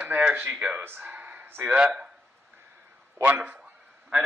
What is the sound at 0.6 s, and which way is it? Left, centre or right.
Speech, right.